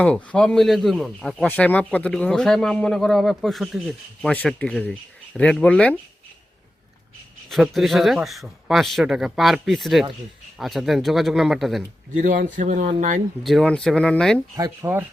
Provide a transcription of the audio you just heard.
সব মিলে 2 মন। আর কষাই মাপ কতটুকু হবে? কষাই মাপ মনে করা হবে 65 KG. 65 KG. Rate বললেন 36,500। 500 টাকা per piece rate. Per piece. আচ্ছা, দেন যোগাযোগ নাম্বারটা দেন। 01719। 01719। 54।